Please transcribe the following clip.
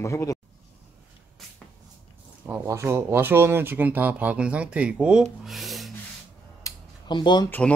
한번 해보도록. 와셔는 지금 다 박은 상태이고, 한번 전원.